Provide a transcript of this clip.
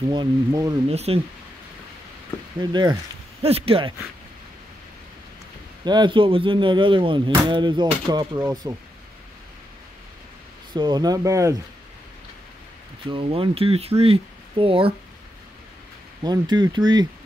One motor missing. Right there. This guy. That's what was in that other one, and that is all copper also. So not bad. So 1, 2, 3, 4. 1, 2, 3,